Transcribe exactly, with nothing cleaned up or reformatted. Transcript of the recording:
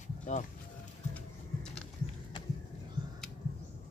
Sok.